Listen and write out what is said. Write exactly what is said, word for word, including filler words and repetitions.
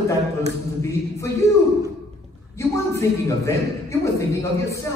That person to be for you. You weren't thinking of them, you were thinking of yourself.